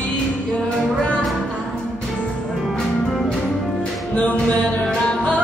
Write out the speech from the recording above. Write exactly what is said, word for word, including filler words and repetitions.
Your eyes, no matter how.